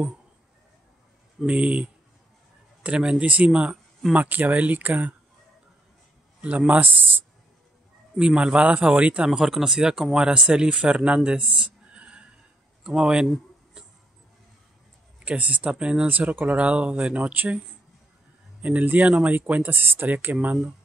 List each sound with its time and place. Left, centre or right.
1.4 s speech: centre
6.4 s speech: right
8.2 s speech: centre
9.3 s speech: centre
11.2 s a sound: centre
12.8 s speech: centre
13.8 s vehicle: centre
15.2 s speech: right
16.1 s speech: right
18.6 s speech: right